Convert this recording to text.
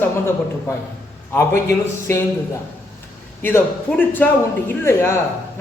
சம்மந்தப்பட்டிருப்பாங்க, அவங்களும் சேர்ந்து தான். இதை பிடிச்சா உண்டு இல்லையா?